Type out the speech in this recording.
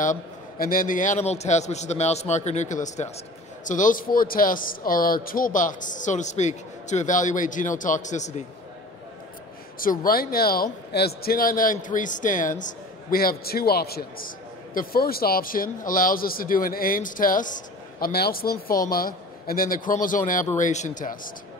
And then the animal test, which is the mouse marker nucleus test. So those four tests are our toolbox, so to speak, to evaluate genotoxicity. So right now, as 10993 stands, we have two options. The first option allows us to do an Ames test, a mouse lymphoma, and then the chromosome aberration test.